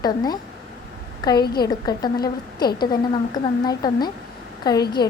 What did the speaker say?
ഒന്ന് കഴുകിയെടുക്കട്ടോ. നല്ല വൃത്തിയായിട്ട് തന്നെ നമുക്ക് നന്നായിട്ടൊന്ന് കഴുകി.